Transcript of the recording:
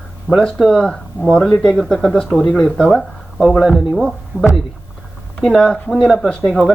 ಭಾಳಷ್ಟು ಮಾರಲಿಟಿ ಆಗಿರ್ತಕ್ಕಂಥ ಸ್ಟೋರಿಗಳು ಇರ್ತಾವೆ, ಅವುಗಳನ್ನು ನೀವು ಬರೀರಿ. ಇನ್ನು ಮುಂದಿನ ಪ್ರಶ್ನೆಗೆ ಹೋಗೋಣ.